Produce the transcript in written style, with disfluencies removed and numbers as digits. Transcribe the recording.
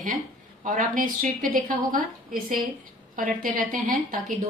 हैं। और आपने स्ट्रीट पे देखा होगा, इसे पलटते रहते हैं ताकि दो।